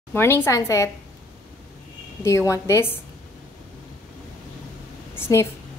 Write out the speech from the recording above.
Morning, Sunset. Do you want this? Sniff.